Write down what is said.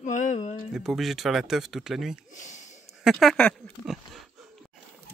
Ouais. On n'est pas obligé de faire la teuf toute la nuit.